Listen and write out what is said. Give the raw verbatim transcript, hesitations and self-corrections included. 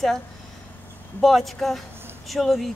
Батька, чоловіка.